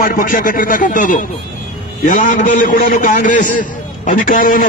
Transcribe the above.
ಮಾಡಿ ಪಕ್ಷ ಕಟ್ಟಿರ್ತಕ್ಕಂಥದ್ದು. ಯಲಹಂಕದಲ್ಲಿ ಕೂಡ ಕಾಂಗ್ರೆಸ್ ಅಧಿಕಾರವನ್ನು.